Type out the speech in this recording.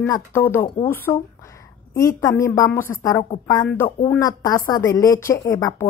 Todo uso. Y también vamos a estar ocupando una taza de leche evaporada.